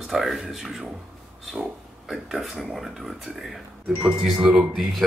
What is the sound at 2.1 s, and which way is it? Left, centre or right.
Speech, centre.